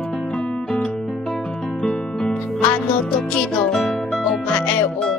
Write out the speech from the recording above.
あの時のお前を。